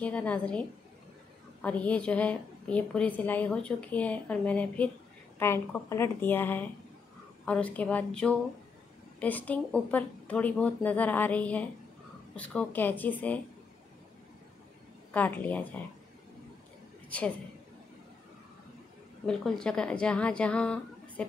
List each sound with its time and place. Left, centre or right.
0.0 s a woman's voice: centre
15.1 s a woman's voice: centre
19.2 s a woman's voice: centre